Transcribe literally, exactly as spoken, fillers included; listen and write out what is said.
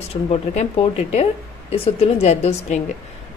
Stone போட்டிருக்கேன். போட்டுட்டு சுற்றிலும் ஜர்தோஸ் ஸ்ப்ரிங்கு.